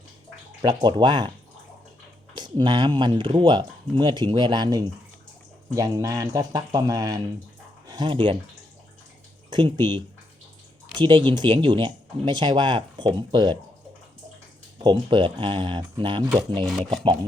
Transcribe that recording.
ปรากฏว่า น้ำมันรั่วเมื่อถึงเวลาหนึ่ง อย่างนานก็สักประมาณ 5 เดือน ครึ่งปี ที่ได้ยินเสียงอยู่เนี่ย ไม่ใช่ว่าผมเปิด น้ำหยดในกระป๋อง